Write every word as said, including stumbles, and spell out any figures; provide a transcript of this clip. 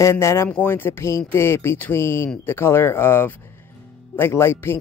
And then I'm going to paint it between the color of like light pink.